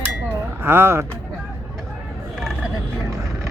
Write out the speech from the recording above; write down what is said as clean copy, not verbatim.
हाँ।